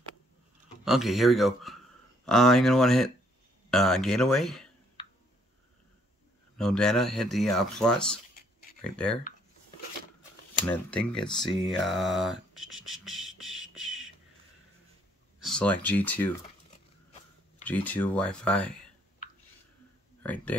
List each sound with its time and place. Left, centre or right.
0.8 s speech: centre
6.6 s speech: centre
10.6 s speech: centre
12.7 s beatboxing: centre
15.4 s speech: centre
17.6 s speech: centre
20.2 s speech: centre